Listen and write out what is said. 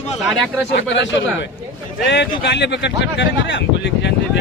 1150 रुपये जातो का? ए, तू गाले पे कट कट करेंगे रे, हमको लेके जाने दे.